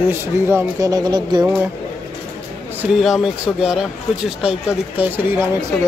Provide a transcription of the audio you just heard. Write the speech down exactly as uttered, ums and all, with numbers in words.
ये श्री राम के अलग अलग गेहूँ हैं। श्री राम एक सौ ग्यारह कुछ इस टाइप का दिखता है। श्री राम एक सौ ग्यारह।